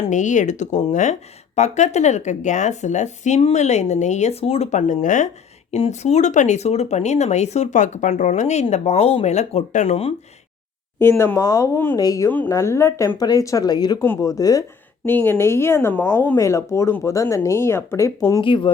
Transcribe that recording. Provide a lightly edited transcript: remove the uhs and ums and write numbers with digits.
நெய் எடுத்துக்கோங்க. பக்கத்தில் இருக்க கேஸில் சிம்மில் இந்த நெய்யை சூடு பண்ணுங்கள். இந்த சூடு பண்ணி சூடு பண்ணி இந்த மைசூர் பாக்கு பண்ணுறோம்லங்க, இந்த மாவு மேலே கொட்டணும். இந்த மாவும் நெய்யும் நல்ல டெம்பரேச்சரில் இருக்கும்போது நீங்கள் நெய்யை அந்த மாவு மேலே போடும்போது அந்த நெய் அப்படியே பொங்கி வரும்.